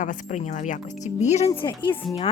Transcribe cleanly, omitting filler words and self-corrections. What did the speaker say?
Вас прийняла в якості біженця і зняла.